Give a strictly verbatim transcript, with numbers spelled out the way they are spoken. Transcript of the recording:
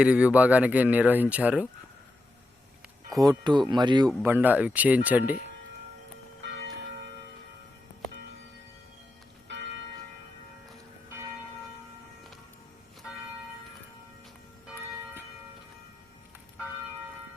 విభాగానికి నిర్వహించారు. కోర్టు మరియు బండ వీక్షించండి.